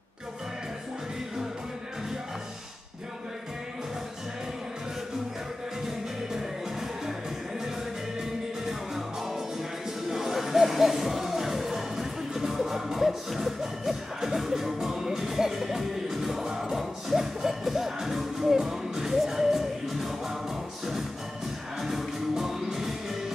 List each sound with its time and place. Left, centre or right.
8.2 s music: centre
21.8 s music: centre